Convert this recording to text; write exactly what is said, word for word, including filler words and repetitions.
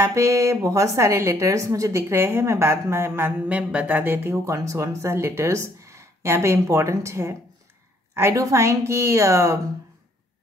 यहाँ पे बहुत सारे लेटर्स मुझे दिख रहे हैं, मैं बाद में बाद में बता देती हूँ कौन सा कौन सा लेटर्स यहाँ पे इम्पोर्टेंट है। I do find कि।